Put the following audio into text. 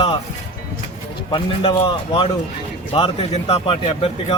12వ ward Bharatiya Janata party అభ్యర్థిగా.